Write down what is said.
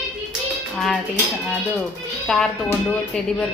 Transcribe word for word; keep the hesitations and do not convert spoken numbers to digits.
ಆ ಟೀ ಅದು ಕಾರ್ ತೊಗೊಂಡು ಟೆಡಿ ಬೇರ್.